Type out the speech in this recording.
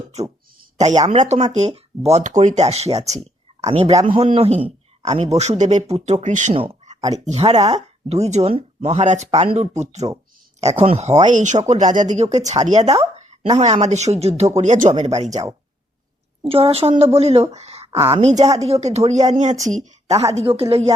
শত্রু, তাই আমরা তোমাকে বধ করিতে আসিয়াছি। আমি ব্রাহ্মণ নহি, আমি বসুদেবের পুত্র কৃষ্ণ, আর ইহারা দুইজন মহারাজ পাণ্ডুর পুত্র। এখন হয় এই সকল রাজাদিগকে ছাড়িয়া দাও, না হয় আমাদের সহিত যুদ্ধ করিয়া যমের বাড়ি যাও। জরাসন্ধ বলিল, আমি যাহাদিগকে ধরিয়া আনিয়াছি তাহাদিগকে লইয়া।